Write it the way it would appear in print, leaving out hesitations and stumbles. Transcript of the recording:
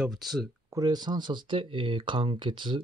Love 2。これ3冊で、完結。